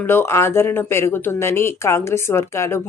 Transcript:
ఆదరణ పెరుగుతుందని కాంగ్రెస్ వర్గాలు.